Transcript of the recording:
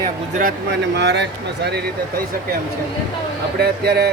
ગુજરાતમાં અને મહારાષ્ટ્રમાં સારી રીતે થઈ શકે એમ છે. આપણે અત્યારે.